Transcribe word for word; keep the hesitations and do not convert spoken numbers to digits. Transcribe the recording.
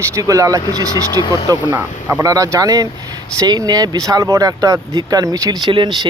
সৃষ্টি করলে আল্লাহ কিছু সৃষ্টি করতো না। আপনারা জানেন, সেই নিয়ে বিশাল বড় একটা ধিক্কার মিছিল ছিলেন। সেই।